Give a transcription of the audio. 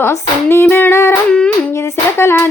సిన్ని మేడారం ఇది సిలకల.